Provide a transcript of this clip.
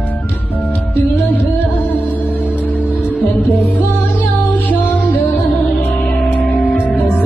Từng lời hứa hẹn thề có nhau trọn đời.